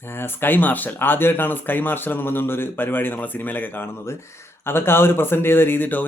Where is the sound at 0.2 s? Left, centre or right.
Left.